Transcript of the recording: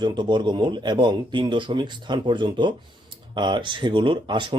বর্গমূল এবং 3 দশমিক স্থান পর্যন্ত সেগুলোর আসন।